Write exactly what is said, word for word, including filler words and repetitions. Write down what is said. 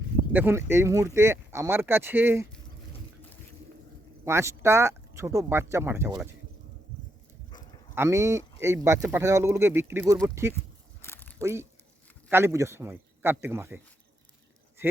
দেখুন, এই মুহূর্তে আমার কাছে পাঁচটা ছোট বাচ্চা পাঁঠা ছাগল আছে। আমি এই বাচ্চা পাঁঠা ছাগলগুলোকে বিক্রি করব ঠিক ওই কালী পুজোর সময়, কার্তিক মাসে।